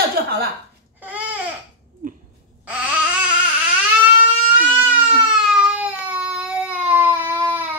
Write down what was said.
就好了。